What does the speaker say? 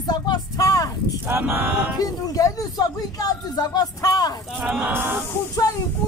Zakwasithathu. Uphinde ungeniswa kwiintlanti zakwasithathu. Ukhutshwe.